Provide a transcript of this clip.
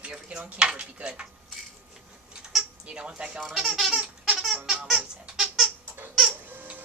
If you ever get on camera, be good. You don't want that going on YouTube. My mom always said.